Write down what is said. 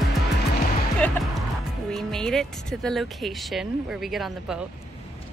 We made it to the location where we get on the boat.